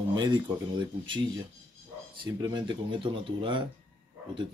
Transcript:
Un médico a que nos dé cuchilla. Simplemente con esto natural, usted.